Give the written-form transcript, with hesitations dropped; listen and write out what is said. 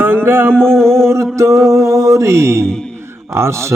ভাঙ্গা মোর তরি। আশা।